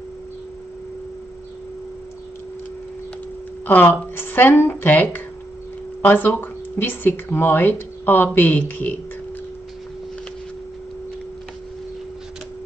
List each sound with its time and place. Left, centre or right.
3.6 s speech: left